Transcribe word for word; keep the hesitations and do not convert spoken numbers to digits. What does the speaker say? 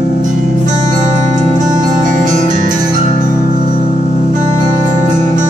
(no speech)